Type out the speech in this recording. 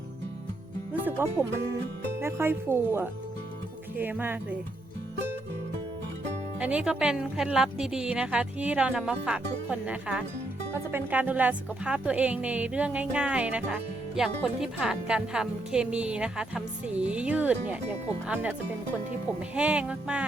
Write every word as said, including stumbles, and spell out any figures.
รู้สึกว่าผมมันไม่ค่อยฟูอ่ะ โอเคมากเลย อันนี้ก็เป็นเคล็ดลับดีๆนะคะ ที่เรานำมาฝากทุกคนนะคะ ก็จะเป็นการดูแลสุขภาพตัวเองในเรื่องง่าย ๆนะคะ อย่างคนที่ผ่านการทำเคมีนะคะทำสียืดเนี่ย อย่างผมอ้ำเนี่ยจะเป็นคนที่ผมแห้งมากๆ